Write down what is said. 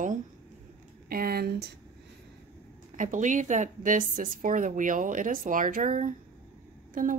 And I believe that this is for the wheel. It is larger than the